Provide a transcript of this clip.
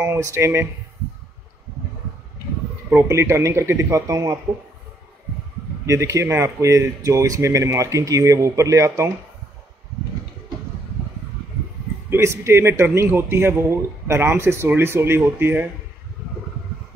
हूँ इस ट्रे में प्रॉपरली टर्निंग करके दिखाता हूँ आपको। ये देखिए, मैं आपको ये जो इसमें मैंने मार्किंग की हुई है वो ऊपर ले आता हूँ। जो इस ट्रे में टर्निंग होती है वो आराम से स्लोली स्लोली होती है।